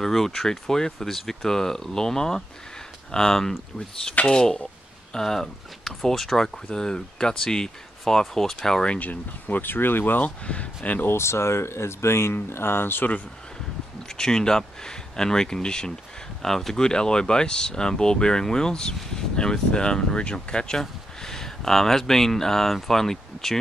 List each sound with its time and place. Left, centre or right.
0.0 s speech: centre
6.7 s speech: centre
8.0 s speech: centre
9.0 s speech: left
10.2 s speech: left
11.1 s speech: left
14.1 s speech: centre
16.4 s speech: centre
16.8 s speech: centre